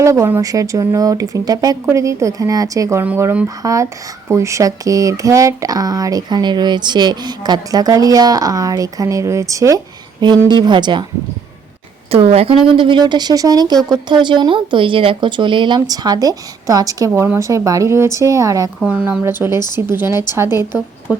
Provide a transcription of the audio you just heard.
বরমশাইয়ের জন্য টিফিনটা প্যাক করে দিই। তো এখানে আছে গরম গরম ভাত, পুঁইশাকের ঘ্যাট, আর এখানে রয়েছে কাতলা কালিয়া, আর এখানে রয়েছে ভেন্ডি ভাজা। তো এখনও কিন্তু ভিডিওটা শেষ হয়নি, কেউ কোথাও যেও না। তো এই যে দেখো চলে এলাম ছাদে। তো আজকে বরমশাই বাড়ি রয়েছে, আর এখন আমরা চলে এসেছি দুজনের ছাদে। তো।